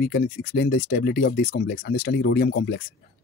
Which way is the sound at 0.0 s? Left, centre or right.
Left.